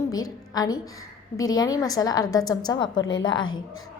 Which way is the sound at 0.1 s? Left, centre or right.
Centre.